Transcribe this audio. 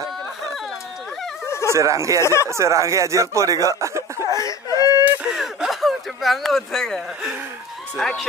Serang he ajirpo dei ko. Chepang uthek ya. Action.